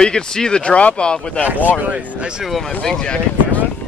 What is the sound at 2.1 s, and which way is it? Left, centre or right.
Speech, centre.